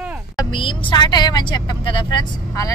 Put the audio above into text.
మేము స్టార్ట్ అయ్యామని చెప్పాం కదా ఫ్రెండ్స్, అలా.